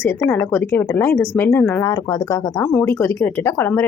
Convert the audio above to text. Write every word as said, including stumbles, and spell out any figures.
சேர்த்து நல்லா கொதிக்க விட்டுடலாம். இது ஸ்மெல்லு நல்லாயிருக்கும், அதுக்காக தான் மூடி கொதிக்க விட்டுட்டா குழம்பு.